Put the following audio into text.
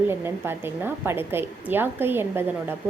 என்னன்னு பார்த்தீங்கன்னா படுக்கை. யாக்கை என்பதனோட